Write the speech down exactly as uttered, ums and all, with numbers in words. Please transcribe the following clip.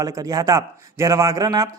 કર્યા હતા. જ્યારે વાગરાના